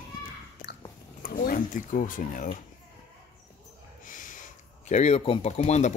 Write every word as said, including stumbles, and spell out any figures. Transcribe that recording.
Romántico soñador. ¿Qué ha habido, compa? ¿Cómo anda?